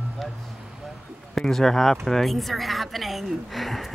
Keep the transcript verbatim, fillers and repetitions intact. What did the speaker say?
Things are happening. Things are happening.